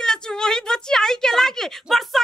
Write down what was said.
वही बचियाई के लागे बड़।